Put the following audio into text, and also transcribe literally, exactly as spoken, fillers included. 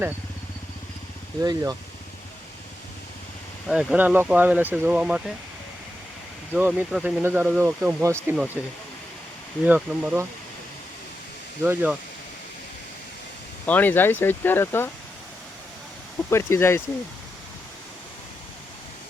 જોઈ લો, ઘણા લોકો આવેલા છે જોવા માટે. જો મિત્રો, તમે નજારો જોવો, કેવો મસ્તીનો છે, એક નંબર હો. જોઈ લો, પાણી જાય છે અત્યારે તો ઉપરથી જાય છે.